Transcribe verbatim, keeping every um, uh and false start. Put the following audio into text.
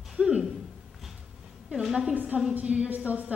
Hmm. You know, nothing's coming to you, you're still stuck.